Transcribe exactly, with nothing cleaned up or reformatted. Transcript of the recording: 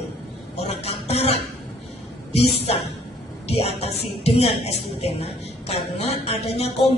Orang katarak bisa diatasi dengan es Lutena karena adanya.